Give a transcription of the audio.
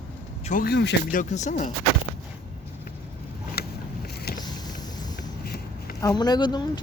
Çok yumuşak, bir dokunsana. Amına kodumun.